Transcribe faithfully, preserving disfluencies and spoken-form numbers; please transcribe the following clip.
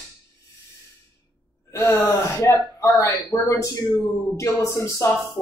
Uh, yep, alright, we're going to deal with some stuff.